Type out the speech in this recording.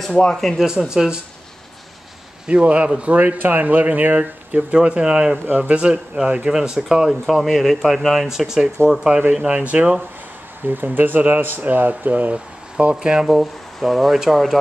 Walking distances. You will have a great time living here. Give Dorothy and I a visit. Giving us a call. You can call me at 859-684-5890. You can visit us at paulcampbell.rhr.